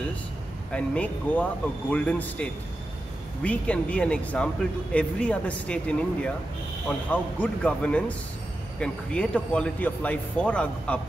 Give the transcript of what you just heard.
And make Goa a golden state. We can be an example to every other state in India on how good governance can create a quality of life for our